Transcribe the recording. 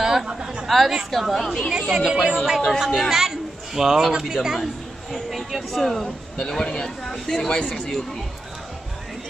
Alis ka ba? Itong Japan ni Thursday. Wow. Sa Bidaman. Thank you po. Dalawa rin yan. Si Wise at si Yuki.